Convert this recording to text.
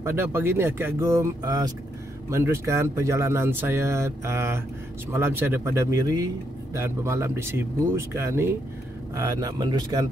Pada pagi ini Aki Agum meneruskan perjalanan saya. Semalam saya daripada Miri dan bermalam di Sibu. Sekarang ni nak meneruskan.